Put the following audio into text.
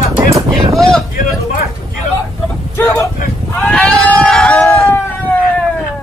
Tira do baixo, tira. Tira.